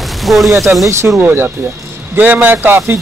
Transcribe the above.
गोलियां चलनी शुरू हो जाती है। गेम है काफ़ी।